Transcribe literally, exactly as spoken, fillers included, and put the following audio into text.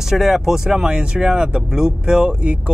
Yesterday I posted on my Instagram that the Blue Pill Eco